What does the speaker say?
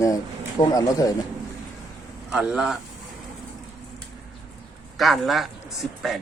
เนี่ยโค้งอันละเท่าไหร่นะ อันละ ก้านละ18